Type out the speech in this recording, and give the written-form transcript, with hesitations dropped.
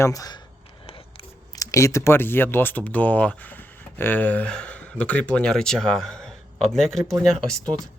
І тепер є доступ до кріплення рычага. Одне кріплення ось тут.